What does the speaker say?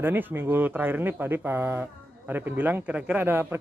Ada nih seminggu terakhir ini tadi Pak Arifin bilang kira-kira ada.